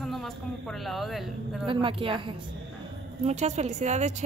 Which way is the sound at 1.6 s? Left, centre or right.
Right.